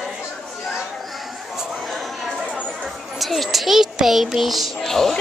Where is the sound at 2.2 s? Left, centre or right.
Centre.